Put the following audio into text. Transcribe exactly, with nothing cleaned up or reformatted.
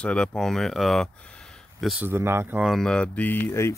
Set up on it. Uh, this is the Nikon uh, D eight.